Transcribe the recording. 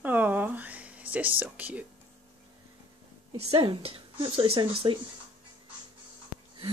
Oh, he's just so cute. He's sound, absolutely sound asleep.